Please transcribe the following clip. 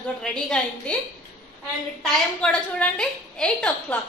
రెడీగా అయింది. And time కూడా చూడండి 8 o'clock.